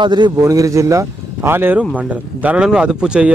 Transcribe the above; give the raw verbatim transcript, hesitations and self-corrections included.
యాదాద్రి భువనగిరి జిల్లా ఆలేరు మండలం. ధరలను అదుపు చేయ.